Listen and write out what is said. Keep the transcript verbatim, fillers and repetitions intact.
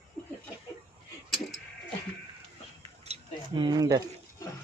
दे।